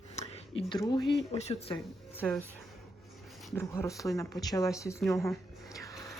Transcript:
І другий, ось оцей. Це ось друга рослина почалася з нього.